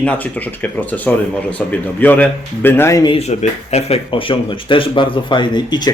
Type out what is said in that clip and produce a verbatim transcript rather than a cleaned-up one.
Inaczej troszeczkę procesory może sobie dobiorę, bynajmniej żeby efekt osiągnąć też bardzo fajny i ciekawy.